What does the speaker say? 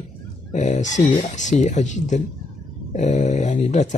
سيئة سيئة جدا، يعني لا.